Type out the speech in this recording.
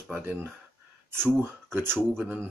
Bei den zugezogenen.